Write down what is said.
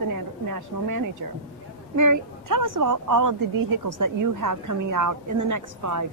The national manager. Mary, tell us about all of the vehicles that you have coming out in the next 5